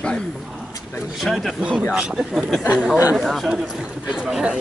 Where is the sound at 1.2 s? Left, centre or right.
Centre.